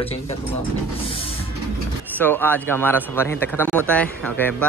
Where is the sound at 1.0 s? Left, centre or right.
Centre.